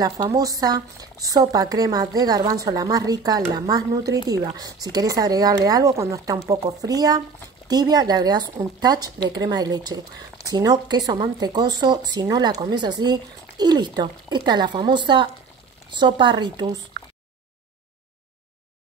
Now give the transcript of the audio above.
La famosa sopa crema de garbanzo, la más rica, la más nutritiva. Si querés agregarle algo cuando está un poco fría, tibia, le agregás un touch de crema de leche. Si no, queso mantecoso, si no la comes así, y listo. Esta es la famosa sopa Ritus.